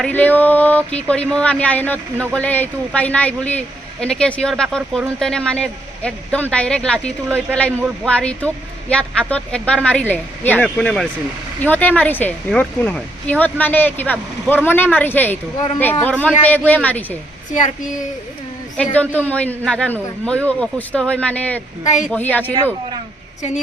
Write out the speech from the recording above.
মাৰিলেও কি কৰিম, আমি আইনত নগ'লে এইটো উপায় নাই বুলি এনেকৈ চিঞৰ বাখৰ কৰোঁতেনে মানে একদম ডাইৰেক্ট লাঠিটো লৈ পেলাই মোৰ বোৱাৰীটোক ইয়াত আঁতত একবাৰ মাৰিলে ইয়াত। কোনে মাৰিছিল? ইহঁতে মাৰিছে। ইহঁত কোন হয়? ইহঁত মানে কিবা বৰ্মনে মাৰিছে এইটো দেই, বৰ্মন পেগুৱে মাৰিছে। CRP। একজনটো মই নাজানো, ময়ো অসুস্থ হৈ মানে বহি আছিলোঁ।